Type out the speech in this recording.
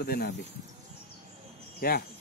देना अभी क्या।